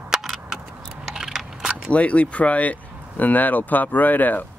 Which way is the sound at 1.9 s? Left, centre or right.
Left.